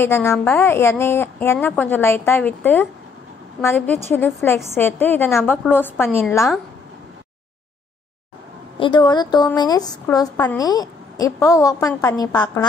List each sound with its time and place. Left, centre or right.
0.0 s a woman's voice: centre
8.7 s a woman's voice: centre